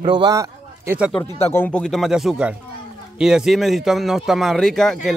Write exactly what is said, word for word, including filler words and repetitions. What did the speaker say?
Probá esta tortita con un poquito más de azúcar y decime si no está más rica que la